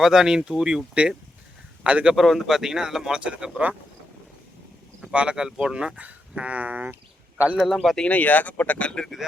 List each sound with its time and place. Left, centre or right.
0.0 s speech: centre
1.8 s speech: right
2.1 s speech: centre; by 3.8 s right
5.1 s speech: centre
7.5 s a man's voice: centre
8.0 s speech: left